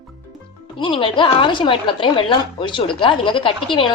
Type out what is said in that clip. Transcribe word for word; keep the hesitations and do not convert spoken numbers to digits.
ഇനി നിങ്ങൾക്ക് ആവശ്യമായിട്ടുള്ള അത്രയും വെള്ളം ഒഴിച്ചു കൊടുക്കുക. നിങ്ങൾക്ക് കട്ടിക്ക് വേണോ.